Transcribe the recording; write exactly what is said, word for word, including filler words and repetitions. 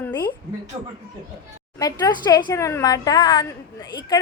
ఉంది. Metro station అన్నమాట. ఇక్కడ.